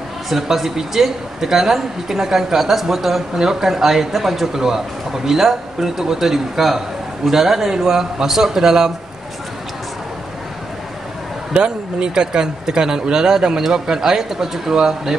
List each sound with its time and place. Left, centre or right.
0.3 s speech: centre
11.5 s speech: centre